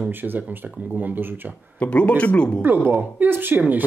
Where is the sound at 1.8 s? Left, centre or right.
Left.